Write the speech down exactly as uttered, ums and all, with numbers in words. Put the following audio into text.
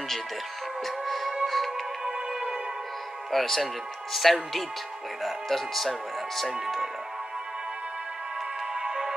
There. Or it sounded, sounded like that. Doesn't sound like that, sounded like that.